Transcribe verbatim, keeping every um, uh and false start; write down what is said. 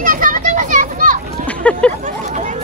カブトムシあそこ。